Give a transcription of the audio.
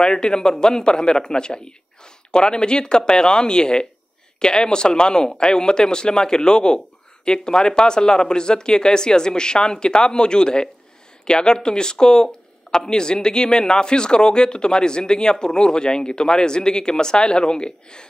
Priority number 1 पर हमें रखना चाहिए। कुरान मजीद का पैगाम ये है कि ऐ मुसलमानों, ऐ उम्मत मुस्लिमा के लोगों, एक तुम्हारे पास अल्लाह रब्बुल इज़्ज़त की एक ऐसी अज़ीमुश्शान किताब मौजूद है कि अगर तुम इसको अपनी ज़िंदगी में नाफिज़ करोगे तो तुम्हारी ज़िंदगियाँ पुरनूर हो जाएंगी, तुम्हारे ज़िंदगी के मसाइल हल होंगे।